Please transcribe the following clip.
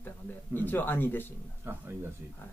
たので、一応兄弟子になる。あ、兄弟子。はい。